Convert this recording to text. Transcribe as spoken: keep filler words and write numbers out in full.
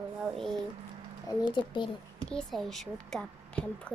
ของเราเอง อันนี้จะเป็นที่ใส่ชุดกับแพมเพิร์ส